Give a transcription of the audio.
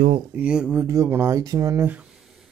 ये वीडियो बनाई थी मैंने।